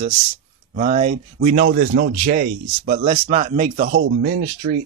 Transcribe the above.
Right? We know there's no J's, but let's not make the whole ministry